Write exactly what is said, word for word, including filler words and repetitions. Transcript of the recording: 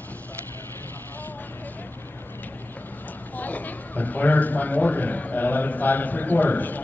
The clearance by Morgan at eleven five and three quarters.